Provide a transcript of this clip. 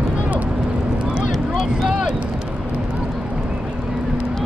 Middle. William, you're offside.